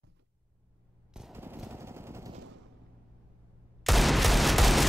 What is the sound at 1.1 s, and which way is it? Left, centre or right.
Machine gun, centre.